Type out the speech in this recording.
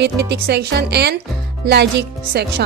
Arithmetic section and logic section.